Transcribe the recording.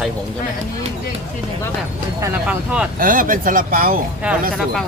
ข่หงส์ใช่ไหม อันนี้เรียกอีกชื่อหนึ่งก็แบบเป็นซาลาเปาทอด เออเป็นซาลาเปา ค่ะ คนละสูตร ซาลาเปา